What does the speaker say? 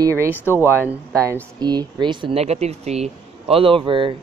Raised to 1 times e raised to negative 3 all over